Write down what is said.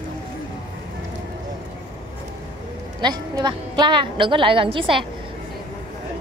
Đây, đi vào. Clara, đừng có lại gần chiếc xe.